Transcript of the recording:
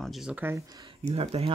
Okay? You have to